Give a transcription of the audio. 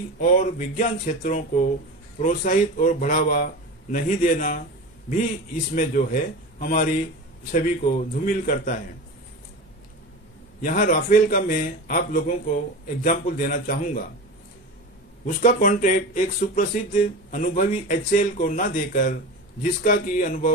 और विज्ञान क्षेत्रों को प्रोत्साहित और बढ़ावा नहीं देना भी इसमें जो है हमारी छवि को धूमिल करता है। यहाँ राफेल का मैं आप लोगों को एग्जाम्पल देना चाहूंगा। उसका कॉन्ट्रैक्ट एक सुप्रसिद्ध अनुभवी HAL को न देकर, जिसका की अनुभव।